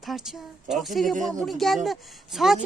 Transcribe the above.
Tarçın. Çok seviyor Tarçın dedeye bunun gelme saati.